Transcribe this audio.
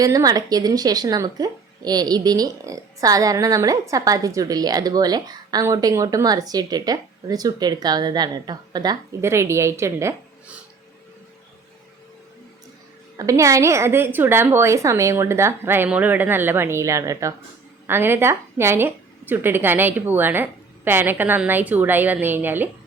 ഒന്ന് മടക്കിയതിന് ശേഷം നമുക്ക് ഇതിന് സാധാരണ നമ്മൾ ചപ്പാത്തി ചുടില്ലേ, അതുപോലെ അങ്ങോട്ടും ഇങ്ങോട്ടും മറിച്ചിട്ടിട്ട് ഒന്ന് ചുട്ടെടുക്കാവുന്നതാണ് കേട്ടോ. അപ്പോൾ ദാ ഇത് റെഡി ആയിട്ടുണ്ട്. അപ്പം ഞാൻ അത് ചുടാൻ പോയ സമയം കൊണ്ട് ഇതാ റയമോൾ ഇവിടെ നല്ല പണിയിലാണ് കേട്ടോ. അങ്ങനെ ഇതാ ഞാൻ ചുട്ടെടുക്കാനായിട്ട് പോവാണ്. പാനൊക്കെ നന്നായി ചൂടായി വന്നു കഴിഞ്ഞാൽ